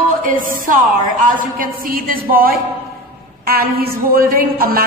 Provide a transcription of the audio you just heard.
Is sour, as you can see this boy, and he's holding a mango.